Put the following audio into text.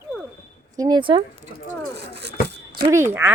কি নিয়েছো? চুড়ি।